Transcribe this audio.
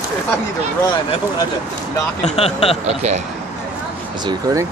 I need to run. I don't have to knock anyone over. Okay. Is it recording?